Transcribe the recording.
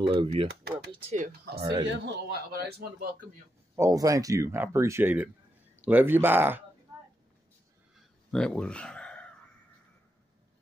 Love you. Love you too. I'll see you in a little while, but I just wanted to welcome you. Oh, thank you. I appreciate it. Love you. Bye. That was.